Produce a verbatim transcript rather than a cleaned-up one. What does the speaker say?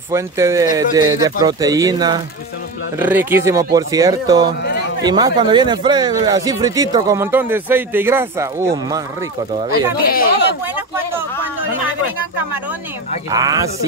Fuente de, de, de proteína. Riquísimo, por cierto. Y más cuando viene fresco, así fritito, con un montón de aceite y grasa. Uh, más rico todavía. Es bueno cuando, cuando le agregan camarones. Ah, sí.